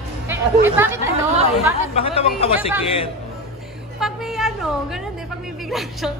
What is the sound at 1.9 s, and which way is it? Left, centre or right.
Speech, centre.